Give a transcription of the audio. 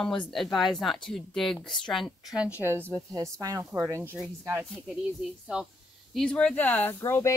Was advised not to dig trenches with his spinal cord injury. He's got to take it easy. So these were the Grobag